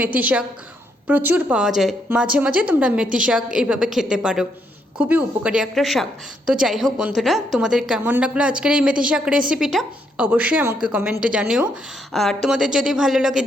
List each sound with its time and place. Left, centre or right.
0.0 s a woman's voice: centre